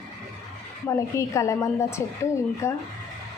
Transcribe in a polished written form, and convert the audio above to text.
మనకి కలమంద చెట్టు ఇంకా.